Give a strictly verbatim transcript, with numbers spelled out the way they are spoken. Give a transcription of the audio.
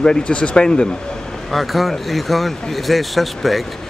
Ready to suspend them? I can't, you can't, if they're suspect,